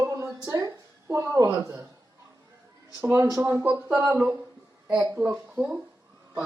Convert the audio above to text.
হচ্ছে 15,000 সমান সমান কত দাঁড়ালো? 1,00,000।